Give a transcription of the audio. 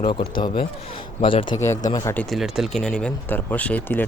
করতে হবে। বাজার থেকে একদমে খাঁটি তিলের তেল কিনে নেবেন। তারপর সেই তিলের